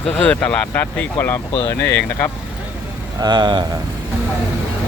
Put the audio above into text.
ก็คือตลาดนัดที่กัวลาลัมเปอร์นี่เองนะครับ